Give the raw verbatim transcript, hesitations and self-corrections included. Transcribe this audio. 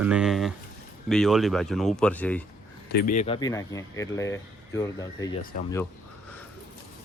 અને બીજો ઓલી બાજુનું ઉપર છે એ. તો એ બે કાપી નાખીએ એટલે જોરદાર થઈ જશે. આમ જો.